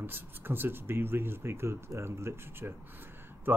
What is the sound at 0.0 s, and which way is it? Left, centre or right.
Speech, right.